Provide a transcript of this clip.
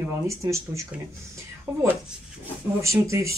Волнистыми штучками. Вот, в общем-то и все.